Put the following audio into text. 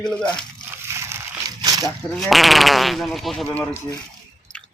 গেল গা। ডাক্তারের আমার কষা বেমার হয়েছে।